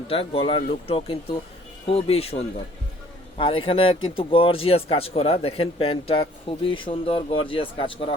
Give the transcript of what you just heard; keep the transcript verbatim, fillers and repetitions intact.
গলার লুকটাও কিন্তু খুবই সুন্দর। আর এখানে কিন্তু গর্জিয়াস কাজ করা, দেখেন প্যান্টটা খুবই সুন্দর গর্জিয়াস কাজ করা।